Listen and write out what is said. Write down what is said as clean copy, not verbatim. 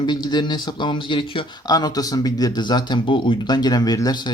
Bilgilerini hesaplamamız gerekiyor. A noktasının bilgileri de zaten bu uydudan gelen veriler.